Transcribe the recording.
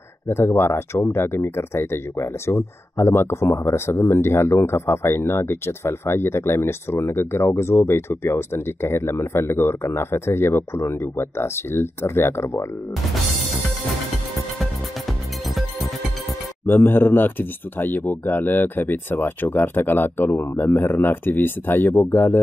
ለተግባራቸውም ዳግም ይቅርታ ይጠይቁ ያለ ሲሆን፣ ዓለም አቀፉ ማህበረሰብም እንዲህ ያለውን ከፋፋይና ግጭት ፈልፋይ የጠቅላይ ሚኒስትሩን ንግግር አውግዞ በኢትዮጵያ ውስጥ እንዲካሄድ ለምንፈልገው እርቅና ፍትህ የበኩሉን እንዲወጣ ሲል ጥሪ አቅርቧል። መምህርና አክቲቪስቱ ታዬ ቦጋለ ከቤተሰባቸው ጋር ተቀላቀሉ። መምህርና አክቲቪስት ታዬ ቦጋለ።